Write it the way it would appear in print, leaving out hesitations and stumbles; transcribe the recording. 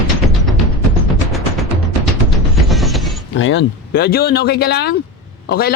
Ayun. Kuya Jun, okay ka lang? Okay.